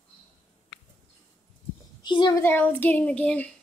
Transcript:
He's over there. Let's get him again.